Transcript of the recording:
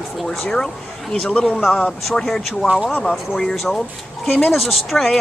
40. He's a little short-haired Chihuahua, about 4 years old. Came in as a stray.